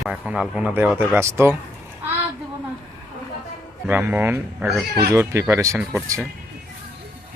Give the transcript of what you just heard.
এখন আলপনা দেওয়াতে ব্যস্ত। ব্রাহ্মণ এখন পুজোর প্রিপারেশন করছে।